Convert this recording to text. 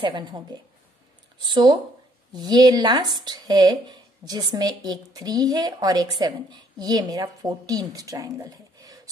7 हो गए। सो ये लास्ट है जिसमें एक 3 है और एक 7, ये मेरा 14th triangle है।